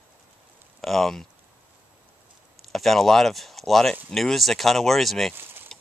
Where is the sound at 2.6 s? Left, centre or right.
Centre.